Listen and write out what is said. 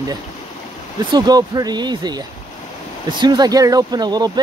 This will go pretty easy. As soon as I get it open a little bit,